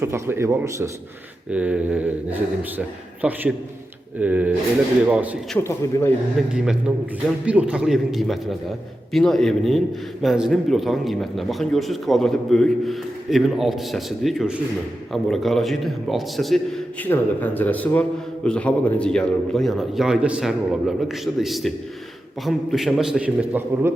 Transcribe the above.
Otaqlı ev alırsınız. Necə deyim sizə? Tutaq ki, elə bir ev alırsınız, iki otaqlı bina evindən qiymətindən ucuz. Yəni bir otaqlı evin qiymətinə də, bina evinin, mənzilin bir otağın qiymətinə. Baxın, görürsünüz, kvadratı böyük, evin alt hissəsidir, görürsünüzmü? Həm bura qarajı idi, həm alt hissəsi, iki dənə də pəncərəsi var. Özü hava da necə gəlir buradan, yəni yayda sərin ola bilər, qışda da isti. Baxın, döşəməsi də ki, metlaq vurulub.